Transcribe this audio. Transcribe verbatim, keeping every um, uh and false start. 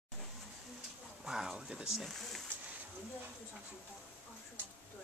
Wow, look at this thing.